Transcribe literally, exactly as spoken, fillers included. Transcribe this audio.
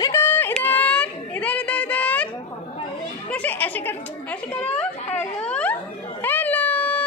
देखो इधर इधर इधर इधर, कैसे ऐसे कर, ऐसे करो। Hello hello.